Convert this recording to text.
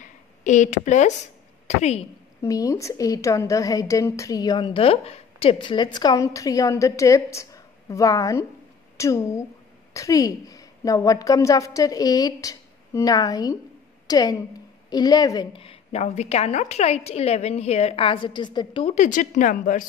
8 plus 3 means 8 on the head and 3 on the tips. Let's count 3 on the tips. 1, 2, 3. Now what comes after 8? 9, 10, 11. Now we cannot write 11 here as it is the two-digit number.